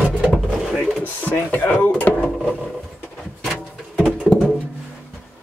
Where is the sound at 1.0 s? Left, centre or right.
Left.